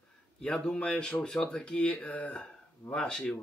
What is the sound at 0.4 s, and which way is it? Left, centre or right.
Speech, centre.